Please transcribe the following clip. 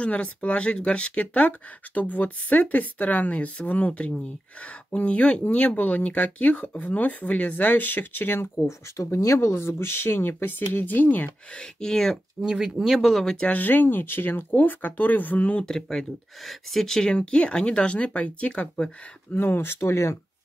Нужно расположить в горшке так, чтобы вот с этой стороны, с внутренней, у нее не было никаких вновь вылезающих черенков, чтобы не было загущения посередине и не было вытяжения черенков, которые внутрь пойдут. Все черенки, они должны пойти как бы, ну, что ли,